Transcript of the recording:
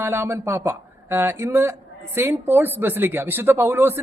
നാലാമൻ പാപ്പ ഇന്ന് Saint Paul's basilica, വിശുദ്ധ പൗലോസിന്റെ